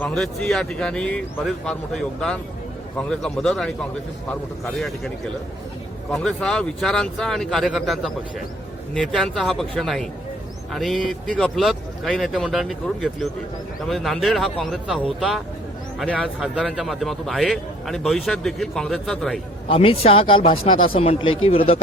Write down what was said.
काँग्रेसची या ठिकाणी बरेच फार मोठं योगदान, काँग्रेसला मदत आणि काँग्रेसने फार मोठं कार्य या ठिकाणी केलं. काँग्रेस हा विचारांचा आणि कार्यकर्त्यांचा पक्ष आहे, नेत्यांचा हा पक्ष नाही. आणि ती गफलत काही नेते मंडळांनी करून घेतली होती. त्यामुळे नांदेड हा काँग्रेसचा होता आणि आज खासदारांच्या माध्यमातून आहे आणि भविष्यात देखील काँग्रेसचाच राहील. अमित शहा काल भाषणात असं म्हटले की विरोधक.